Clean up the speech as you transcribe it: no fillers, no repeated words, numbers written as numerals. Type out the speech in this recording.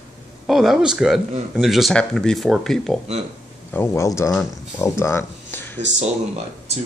Oh, that was good. And there just happened to be 4 people. Oh, well done. Well done. They sold them by 2.